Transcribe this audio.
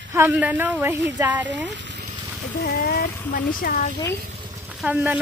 हम दोनों वही जा रहे हैं। इधर मनीषा आ गई, हम दोनों।